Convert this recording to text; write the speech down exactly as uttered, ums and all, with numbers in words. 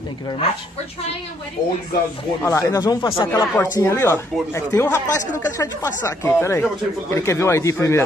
Thank you very much. Olha lá, e nós vamos passar aquela portinha ali, ó. É que tem um rapaz que não quer deixar de passar aqui, pera aí. Ele quer ver o I D primeiro.